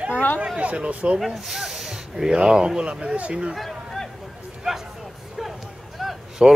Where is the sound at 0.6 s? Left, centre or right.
Right.